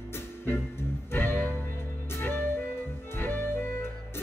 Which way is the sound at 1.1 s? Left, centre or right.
Left.